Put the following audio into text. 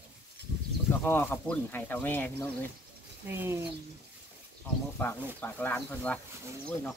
เพิ่นก็ห่อข้าวปุ้นให้เฒ่าแม่พี่น้องเอ้ย แม่น ห่อมือฝากลูกฝากหลานเพิ่นว่า โอ้ยเนาะ